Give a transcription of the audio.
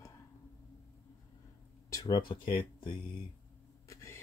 To replicate the